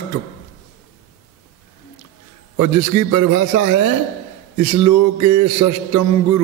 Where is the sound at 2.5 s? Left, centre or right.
Right.